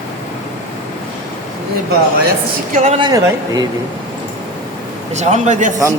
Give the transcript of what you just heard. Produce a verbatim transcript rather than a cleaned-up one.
এ বাবা, এত শিক্ষা যাবে না ভাই। জি জি। শাওন ভাই দিয়ে। শাওন।